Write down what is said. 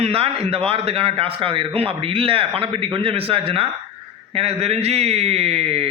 தான் இந்த வாரத்துக்கான டாஸ்க்காக இருக்கும். அப்படி இல்லை, பணப்பெட்டி கொஞ்சம் மிஸ் ஆச்சுன்னா எனக்கு தெரிஞ்சு.